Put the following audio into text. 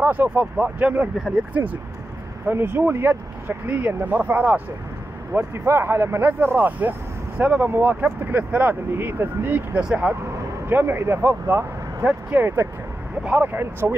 راسه وفضى، جمعك بيخلي يدك تنزل. فنزول يدك شكليا لما رفع راسه وارتفاعها لما نزل راسه سبب مواكبتك للثلاث اللي هي تزليك إذا سحب، جمع إذا فضى، تتكيه يتكى. مو بحركة انت تسويها.